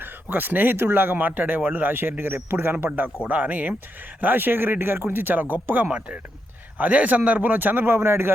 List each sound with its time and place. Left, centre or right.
0.0 s speech: right
3.2 s speech: right
7.9 s a man's voice: right